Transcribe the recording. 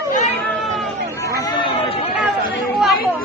Kuha ko.